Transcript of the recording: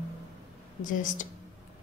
Just.